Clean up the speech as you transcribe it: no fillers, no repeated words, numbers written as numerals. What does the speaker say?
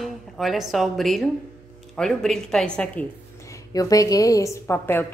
Olha só o brilho. Olha o brilho que tá isso aqui. Eu peguei esse papel.